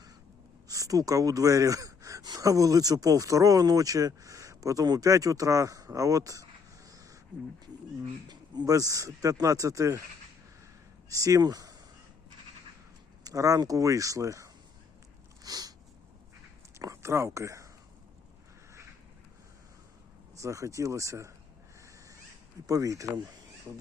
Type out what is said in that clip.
Стукав у двері на вулицю 1:30 ночі, потім у 5 утра, а от без 15 7 ранку вийшли. Травки. Захотілося і повітрям.